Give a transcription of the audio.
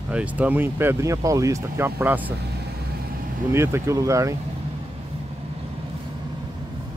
Aí, estamos em Pedrinha Paulista, aqui é uma praça bonita aqui o lugar, hein?